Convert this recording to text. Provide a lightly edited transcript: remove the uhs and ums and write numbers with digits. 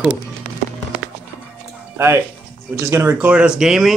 Cool. Alright, we're just gonna record us gaming.